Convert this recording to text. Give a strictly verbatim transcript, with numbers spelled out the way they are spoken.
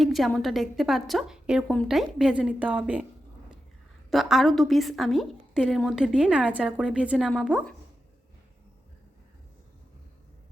ঠিক যেমনটা দেখতে পাচ্ছ এরকমটাই ভেজে নিতে হবে। তো আরও দু পিস আমি তেলের মধ্যে দিয়ে নাড়াচাড়া করে ভেজে নামাবো।